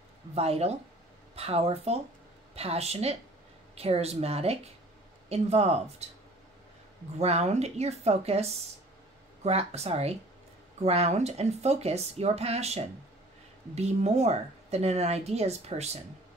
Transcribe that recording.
Vital, powerful, passionate, charismatic, involved. Ground your focus, ground and focus your passion. Be more than an ideas person.